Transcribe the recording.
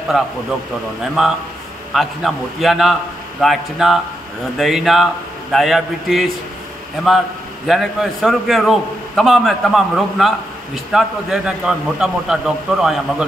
રાખો ડૉક્ટરોને. એમાં આંખના મોતિયાના, ગાંઠના, હૃદયના, ડાયાબિટીસ, એમાં જેને કહેવાય સર્વે રોગ, તમામે તમામ રોગના નિષ્ણાતો, જેને કહેવાય મોટા મોટા ડૉક્ટરો અહીંયા મગલ.